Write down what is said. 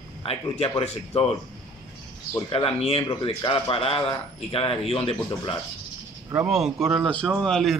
Hay que luchar por el sector, por cada miembro de cada parada y cada región de Puerto Plata. Ramón, con relación al